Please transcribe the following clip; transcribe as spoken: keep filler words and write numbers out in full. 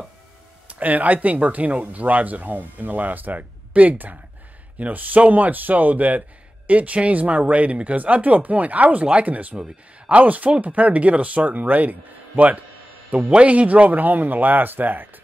And I think Bertino drives it home in the last act, big time. You know, so much so that it changed my rating, because up to a point, I was liking this movie. I was fully prepared to give it a certain rating, but the way he drove it home in the last act,